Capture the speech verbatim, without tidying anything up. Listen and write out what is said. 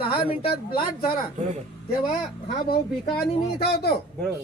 दहा मिनिटात ब्लास्ट झाला. तेव्हा हा भाऊ भिका आणि मी इथं होतो. बरोबर.